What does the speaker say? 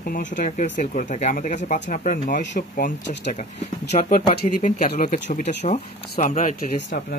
1500 টাকা করে সেল করে থাকে। আমাদের কাছে পাচ্ছেন আপনারা 950 টাকা। ঝটপট পাঠিয়ে দিবেন ক্যাটালগের ছবিটা সহ। সো আমরা এটা ড্রেসটা আপনারা।